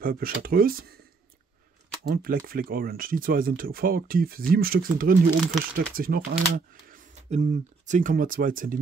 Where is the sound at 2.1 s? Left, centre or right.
Right.